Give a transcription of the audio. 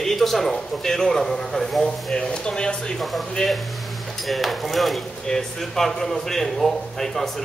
エリート社の固定ローラーの中でも、お求めやすい価格で、このように、スーパークロノフレームを体感する。